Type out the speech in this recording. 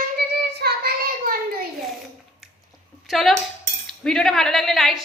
সকালে গন্ধ হয়ে যায়। চলো, ভিডিওটা ভালো লাগলে লাইক।